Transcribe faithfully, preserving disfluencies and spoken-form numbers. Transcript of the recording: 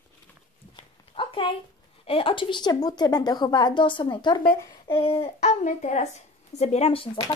Okej. Y, oczywiście buty będę chowała do osobnej torby, y, a my teraz zabieramy się za